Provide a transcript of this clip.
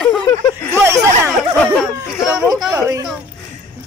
Dua, isa lang. Ikaw, ikaw, ikaw.